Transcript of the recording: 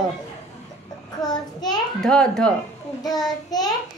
ख से। ध ध। ध से।